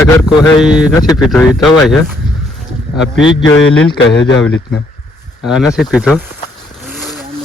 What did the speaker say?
ગરકો હે એ નથી પીધો, એ તવાય છે. આ પી ગયો એ લીલકા છે જ આવી રીતના. આ નથી પીધો.